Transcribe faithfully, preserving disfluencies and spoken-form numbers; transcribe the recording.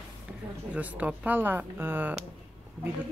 Za stopala u vidu.